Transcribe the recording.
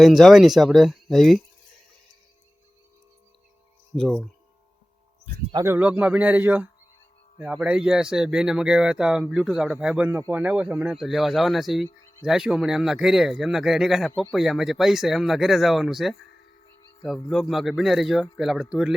લઈને જવાની છે આપણે આવી. જો આગળ વ્લોગમાં બન્યા રહીજો. આપણે આવી ગયા છે, બેને મગાવ્યા હતા બ્લૂટૂથ. આપણે ભાઈબંધનો ફોન આવ્યો છે હમણાં, તો લેવા જવાના છે. જઈશું હમણાં એમના ઘરે. એમના ઘરે નીકળ્યા પપૈયામાં જે પૈસા એમના ઘરે જવાનું છે. તો બ્લોગમાં આગળ બન્યા રહીજો. પહેલાં આપણે તુર.